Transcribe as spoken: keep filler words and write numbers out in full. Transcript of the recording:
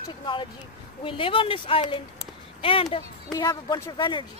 Technology. We live on this island and we have a bunch of energy.